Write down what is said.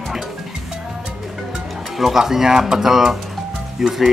Lokasinya pecel Yusri.